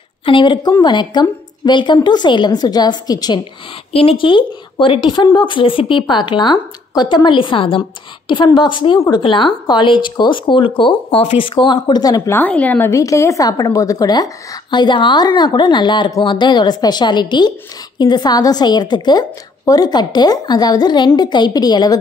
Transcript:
அனைவருக்கும் வணக்கம். Welcome to Salem Suja's kitchen. இன்றைக்கி ஒரு tiffin box recipe பார்க்கலாம். கொத்தமல்லி சாதம் டிஃபன் பாக்ஸ்லேயும் கொடுக்கலாம், காலேஜ்க்கோ ஸ்கூலுக்கோ ஆஃபீஸ்க்கோ கொடுத்து அனுப்பலாம். இல்லை நம்ம வீட்டிலையே சாப்பிடும்போது கூட இது ஆறுனா கூட நல்லாயிருக்கும். அதுதான் இதோட ஸ்பெஷாலிட்டி. இந்த சாதம் செய்கிறதுக்கு ஒரு கட்டு, அதாவது 2 கைப்பிடி அளவுக்கு.